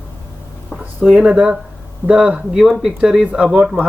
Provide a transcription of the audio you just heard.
So ಏನದ? The given picture is about.